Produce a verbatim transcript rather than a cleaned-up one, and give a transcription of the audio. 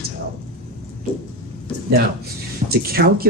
Tell. Now, to calculate